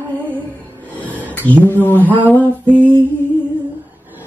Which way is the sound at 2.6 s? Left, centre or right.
Right.